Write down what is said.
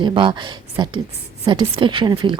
বা satisfaction feel.